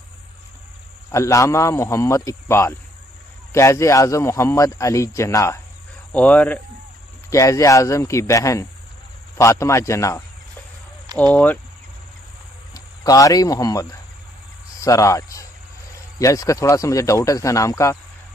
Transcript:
अल्लामा मोहम्मद इकबाल, क़ायद आज़म मोहम्मद अली जिन्नाह और क़ायद आज़म की बहन फ़ातिमा जिन्नाह और कारी मोहम्मद सराज, या इसका थोड़ा सा मुझे डाउट है इसका नाम का।